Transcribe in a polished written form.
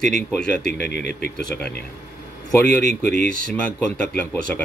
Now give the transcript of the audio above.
Tining po siya, tingnan yung epekto sa kanya. For your inquiries, mag-contact lang po sa